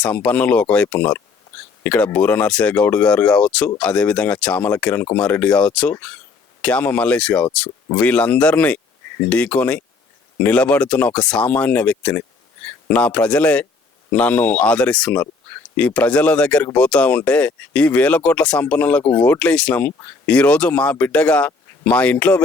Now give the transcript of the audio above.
సంపన్నులు ఒకవైపు ఉన్నారు. ఇక్కడ బూర నర్సయ్య గౌడ్ గారు కావచ్చు, అదేవిధంగా చామల కిరణ్ కుమార్ రెడ్డి కావచ్చు, క్యామ మల్లేష్ కావచ్చు, వీళ్ళందరినీ ఢీకొని నిలబడుతున్న ఒక సామాన్య వ్యక్తిని నా ప్రజలే నన్ను ఆదరిస్తున్నారు. ఈ ప్రజల దగ్గరికి పోతా ఉంటే ఈ వేల కోట్ల సంపన్నులకు ఓట్లు వేసినాం, ఈరోజు మా బిడ్డగా మా ఇంట్లో.